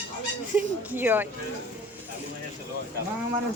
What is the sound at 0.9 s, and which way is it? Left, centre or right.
Speech, centre.